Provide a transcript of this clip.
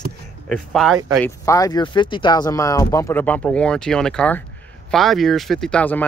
A 5-year, 50,000 mile bumper to bumper warranty on the car. 5 years, 50,000 mile.